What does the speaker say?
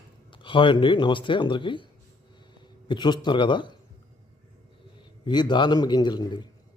Hi అండి, నమస్తే అందరికీ. మీరు చూస్తున్నారు కదా, ఇవి దానిమ్మ గింజలండి.